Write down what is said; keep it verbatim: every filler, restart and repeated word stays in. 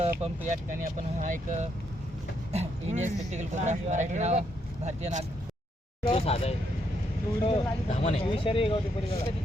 Pump या ठिकाणी आपण हा एक Indian spectacle cobra, Marathi नाव भारतीय नाग. तो साधा आहे, धामण आहे.